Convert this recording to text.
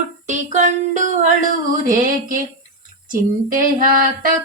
ಹುಟ್ಟಿಕೊಂಡು ಅಳುವುದೇಕೆ? ಚಿಂತೆಯಾತ.